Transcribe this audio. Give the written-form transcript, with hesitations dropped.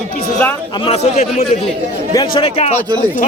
পিছে যা, আর মাছ হয়ে যেতে মধ্যে 150 টাকা।